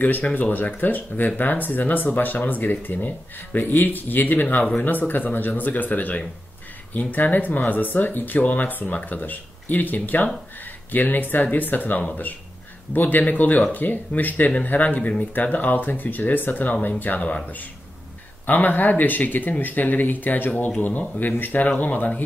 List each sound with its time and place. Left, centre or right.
0.2 s speech: left
18.5 s speech: left